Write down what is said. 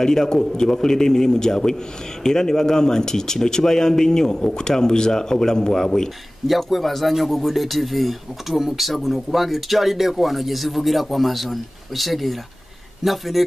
Alirako gye bakolera emirimu gyabwe, era ne bagamba nti kino kibayambye nnyo okutambuza obulamu bwabwe. Nja kwebaza nnyo Gugudde TV okutuwa omukisa guno, kubanga tukyaliddeko wano gye zivugira ku Amazon, okitegeera naffe.